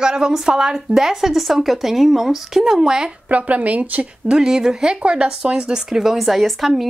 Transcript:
Agora vamos falar dessa edição que eu tenho em mãos, que não é propriamente do livro Recordações do Escrivão Isaías Caminha.